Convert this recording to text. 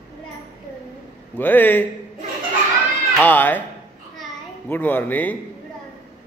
Good afternoon. Hi. Hi. Good morning. Good.